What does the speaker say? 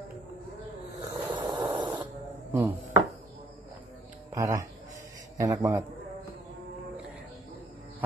Parah, enak banget.